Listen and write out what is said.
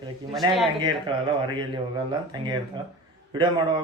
ಆಕಿ ಮನ್ಯಾಗ ಹಂಗೆ ಇರ್ತಾಳಲ್ಲ, ಹೊರಗೆ ಎಲ್ಲಿ ಹೋಗಲ್ಲ ಅಂತ ಹಂಗೆ ಇರ್ತಾಳೆ. ವಿಡಿಯೋ ಮಾಡುವಾಗ.